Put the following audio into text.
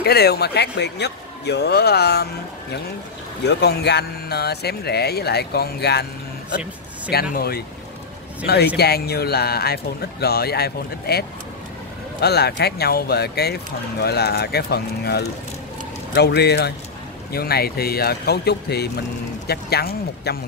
Cái điều mà khác biệt nhất giữa con gan xém rẻ với lại con gan X, gan 10, nó y chang như là iPhone XR với iPhone XS. Đó là khác nhau về cái phần gọi là cái phần râu ria thôi. Như này thì cấu trúc thì mình chắc chắn 100.